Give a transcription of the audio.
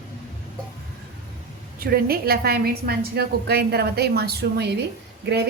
చూడండి, ఇలా 5 మినిట్స్ మంచిగా కుక్ అయిన తర్వాత ఈ మష్రూమ్ ఇది గ్రేవీ.